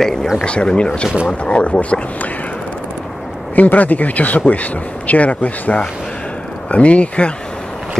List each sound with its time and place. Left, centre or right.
0.0 s a sound: centre
0.4 s speech: left
3.5 s speech: left